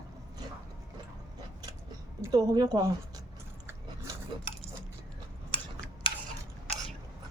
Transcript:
โตของเจ้าของ